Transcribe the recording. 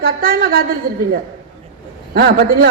கட்டாயமா காதலிச்சிருப்பீங்க. பாத்தீங்களா?